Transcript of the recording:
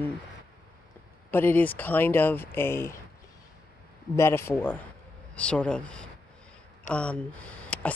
But it is kind of a metaphor, sort of a